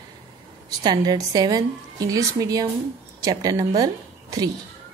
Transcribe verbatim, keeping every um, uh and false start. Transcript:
Standard seven English medium chapter number three.